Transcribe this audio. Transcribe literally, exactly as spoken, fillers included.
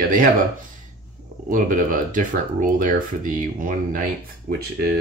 Yeah, they have a little bit of a different rule there for the one ninth, which is.